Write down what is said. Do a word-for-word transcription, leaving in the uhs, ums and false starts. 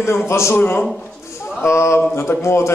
Важливим, а, так мовити.